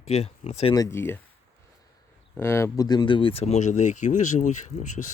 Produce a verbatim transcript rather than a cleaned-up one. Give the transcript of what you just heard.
На це й надія. Е, Будемо дивитися, може, деякі виживуть. Ну, щось.